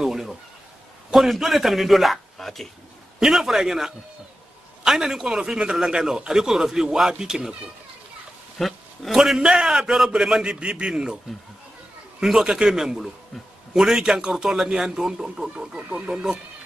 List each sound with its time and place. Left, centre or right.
0.0 s a sound: centre
1.4 s a man's voice: centre
2.3 s speech: centre
3.2 s a man's voice: centre
8.5 s a sound: centre
9.1 s a man's voice: centre
10.6 s a man's voice: right
12.2 s a man's voice: centre